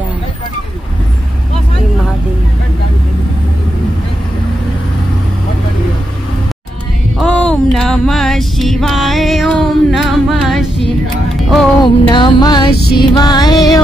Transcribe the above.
Mahadev. ओम नमः शिवाय, ओम नमः शिवाय, ओम नमः शिवाय।